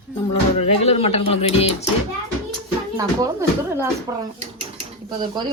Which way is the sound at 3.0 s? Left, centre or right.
Centre.